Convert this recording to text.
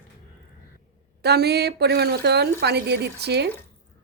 তো আমি পরিমাণ মতন পানি দিয়ে দিচ্ছি।